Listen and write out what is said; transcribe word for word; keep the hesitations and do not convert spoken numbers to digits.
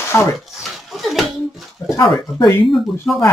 Turrets. What's a beam? A turret. A beam? Well, it's not that.